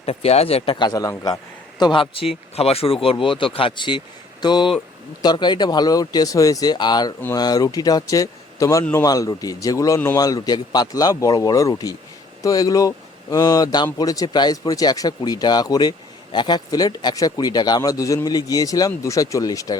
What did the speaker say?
একটা পেঁয়াজ, একটা কাঁচা লঙ্কা। তো ভাবছি খাবার শুরু করব, তো খাচ্ছি। তো তরকারিটা ভালো টেস্ট হয়েছে। আর রুটিটা হচ্ছে তোমার নোমাল রুটি, যেগুলো নোমাল রুটি, এক পাতলা বড় বড় রুটি। তো এগুলো দাম পড়েছে, প্রাইস পড়েছে 120 টাকা করে, এক এক প্লেট 120 টাকা। আমরা দুজন মিলে গিয়েছিলাম 240 টাকা।